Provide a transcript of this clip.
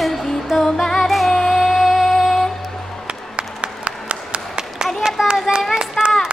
止まれ。ありがとうございました。